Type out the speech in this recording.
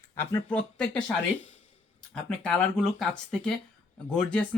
আপনার প্রত্যেকটা শাড়ি আপনি কালারগুলো কাছ থেকে গর্জিয়াস।